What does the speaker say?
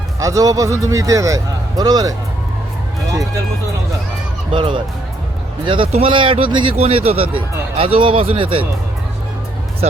आजोबापासून तुम्ही इथे येत आहे, बरोबर आहे? ठीक. बरोबर. म्हणजे आता तुम्हाला आठवत नाही की कोण येत होता ते, आजोबापासून येत आहेत. चला.